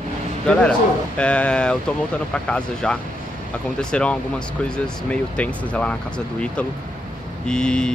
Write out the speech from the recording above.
Galera, eu tô voltando pra casa já. Aconteceram algumas coisas meio tensas lá na casa do Ítalo. E